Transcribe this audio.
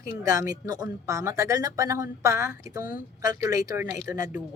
Aking gamit noon pa, matagal na panahon pa itong calculator na ito na dual.